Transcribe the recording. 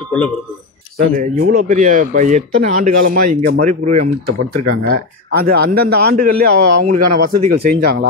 கொள்ள விரும்புகிறேன். சார், இவ்வளோ பெரிய எத்தனை ஆண்டு காலமாக இங்கே மறுபுருவை அமைத்து படுத்திருக்காங்க? அது அந்தந்த ஆண்டுகள்லேயே அவங்களுக்கான வசதிகள் செஞ்சாங்களா?